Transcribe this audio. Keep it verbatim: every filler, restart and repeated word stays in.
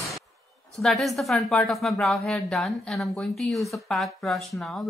So that is the front part of my brow hair done, and I'm going to use the PAC brush now.